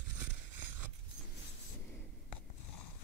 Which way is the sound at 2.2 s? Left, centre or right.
Left.